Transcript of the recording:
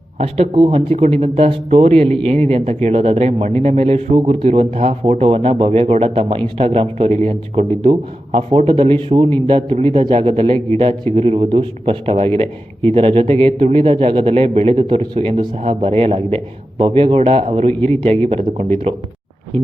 ಅಷ್ಟಕ್ಕೂ ಹಂಚಿಕೊಂಡಿದ್ದಂಥ ಸ್ಟೋರಿಯಲ್ಲಿ ಏನಿದೆ ಅಂತ ಕೇಳೋದಾದರೆ, ಮಣ್ಣಿನ ಮೇಲೆ ಶೂ ಗುರುತು ಇರುವಂತಹ ಫೋಟೋವನ್ನು ಭವ್ಯಗೌಡ ತಮ್ಮ ಇನ್ಸ್ಟಾಗ್ರಾಮ್ ಸ್ಟೋರಿಯಲ್ಲಿ ಹಂಚಿಕೊಂಡಿದ್ದು, ಆ ಫೋಟೋದಲ್ಲಿ ಶೂನಿಂದ ತುಳಿದ ಜಾಗದಲ್ಲೇ ಗಿಡ ಚಿಗುರಿರುವುದು ಸ್ಪಷ್ಟವಾಗಿದೆ. ಇದರ ಜೊತೆಗೆ ತುಳಿದ ಜಾಗದಲ್ಲೇ ಬೆಳೆದು ತೋರಿಸು ಎಂದು ಸಹ ಬರೆಯಲಾಗಿದೆ. ಭವ್ಯಗೌಡ ಅವರು ಈ ರೀತಿಯಾಗಿ ಬರೆದುಕೊಂಡಿದ್ದರು.